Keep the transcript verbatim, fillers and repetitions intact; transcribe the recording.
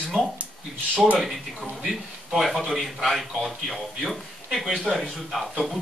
Quindi solo alimenti crudi, poi ha fatto rientrare i cotti, ovvio, e questo è il risultato.